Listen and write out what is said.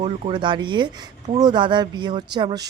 গোল করে দাঁড়িয়ে পুরো দাদার বিয়ে হচ্ছে। আমরা।